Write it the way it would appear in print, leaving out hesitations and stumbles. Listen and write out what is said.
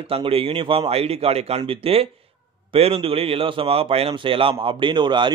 தங்களுடைய uniform ID கார்டை காண்பித்து பேருந்துகளில் இலவசமாக பயணம் செய்யலாம் அப்படின்னு ஒரு.